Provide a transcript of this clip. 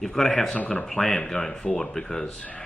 You've got to have some kind of plan going forward, because